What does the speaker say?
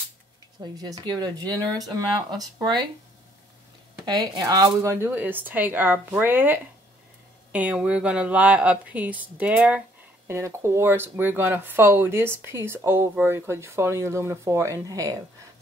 So you just give it a generous amount of spray. Okay, and all we're going to do is take our bread and we're going to lie a piece there. And then of course we're going to fold this piece over because you're folding your aluminum foil in half.